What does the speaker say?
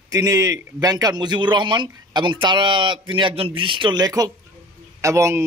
তিনি ব্যাংকার মুজিবুর রহমান এবং তিনি একজন বিশিষ্ট লেখক এবং।